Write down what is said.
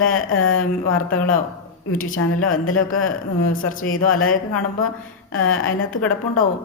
വാർത്തകളോ YouTube ചാനലോ എന്തെങ്കിലുമൊക്കെ search ചെയ്തോ അല്ലാതെയൊക്കെ കാണുമ്പോൾ അതിനകത്ത് കിടപ്പുണ്ടാവും.